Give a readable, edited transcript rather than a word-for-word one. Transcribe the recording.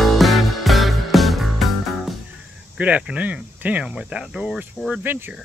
Good afternoon, Tim with Outdoors for Adventure.